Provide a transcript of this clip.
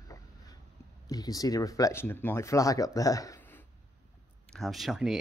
You can see the reflection of my flag up there, how shiny